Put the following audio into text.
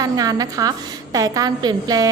การงานนะคะ แต่การเปลี่ยนแปล